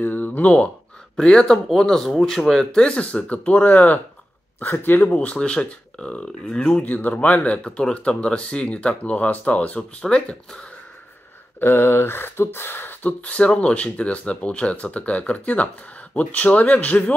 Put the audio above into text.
Но при этом он озвучивает тезисы, которые хотели бы услышать люди нормальные, которых там на России не так много осталось. Вот представляете? Тут все равно очень интересная получается такая картина. Вот человек живет.